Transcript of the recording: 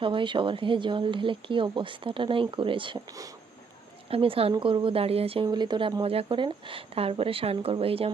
সবাই সবার গায়ে জল ঢেলে কী অবস্থাটা নাই করেছে। আমি স্নান করবো দাঁড়িয়ে আছি, আমি বলি তোরা মজা করে না, তারপরে স্নান করবো। এই যে।